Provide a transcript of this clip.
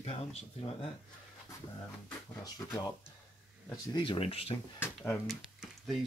Pounds, something like that. What else we got? Actually, these are interesting. These